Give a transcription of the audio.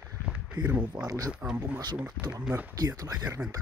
Hirmun vaaralliset ampumasuunnat tuolla mökkiä tuolla järven.